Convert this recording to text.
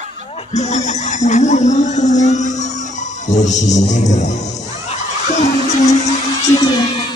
Leishimei haida.